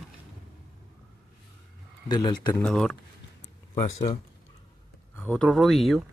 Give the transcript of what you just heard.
Del alternador pasa a otro rodillo.